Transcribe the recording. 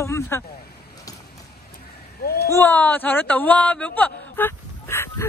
우와, 잘했다. 우와, 몇 번.